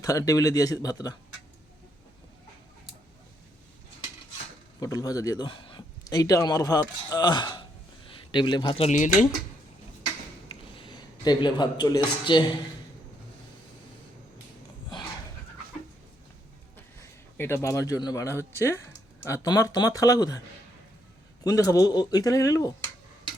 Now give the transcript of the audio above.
টেবিলে দিয়েছি ভাতটা, পটল ভাজা দিয়ে দাও। এইটা আমার ভাত। টেবিলে ভাতটা নিয়ে নেই। টেবিলে ভাত চলে এসছে। এটা বাবার জন্য বাড়া হচ্ছে। আর তোমার তোমার থালা কোথায়? কোন দেখাবো? ওই থালায় নিয়ে নেবো।